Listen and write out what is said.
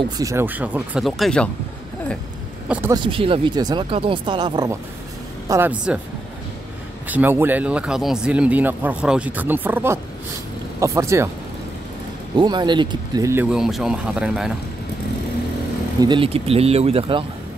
وقفتيش على واش شغلك في هاد الوقيته ما تقدرش تمشي la vitesse. أنا cadence طالعه في الرباط، طالعه بزاف. كنت معول على la cadence ديال المدينة أخرى وتجي تخدم في الرباط، افرتيها. ومعنا l'équipe الهلاوي هما حاضرين معنا. إذا l'équipe الهلاوي داخله.